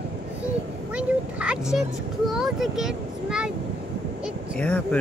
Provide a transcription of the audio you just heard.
See, when you touch its claws, it gets mad. Yeah, but.